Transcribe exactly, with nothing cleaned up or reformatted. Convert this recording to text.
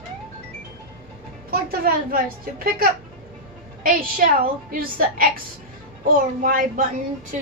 Point of advice: to pick up a shell, use the X or Y button to